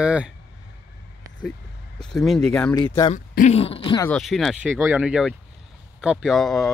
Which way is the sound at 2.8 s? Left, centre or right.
Centre.